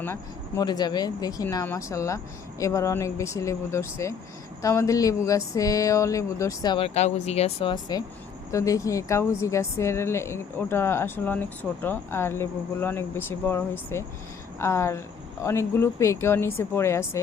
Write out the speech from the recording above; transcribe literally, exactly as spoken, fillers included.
না, মরে যাবে। দেখি না, মাশাল্লাহ এবার অনেক বেশি লেবু ধরছে। তো আমাদের লেবু গাছেও লেবু ধরছে, আবার কাগজি গাছও আছে। তো দেখি কাগজি গাছের ওটা আসলে অনেক ছোট, আর লেবুগুলো অনেক বেশি বড় হয়েছে, আর অনেকগুলো পেকেও নিচে পড়ে আছে।